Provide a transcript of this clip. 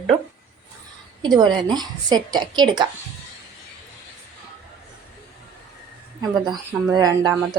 ഇതുപോലെ തന്നെ സെറ്റാക്കി എടുക്കാം. അപ്പോൾ നമ്മൾ രണ്ടാമത്തെ.